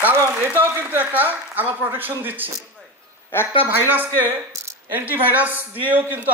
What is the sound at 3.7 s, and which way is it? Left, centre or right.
A man's voice, right.